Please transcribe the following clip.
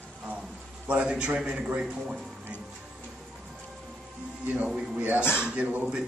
But I think Trey made a great point. I mean, you know, we asked him to get a little bit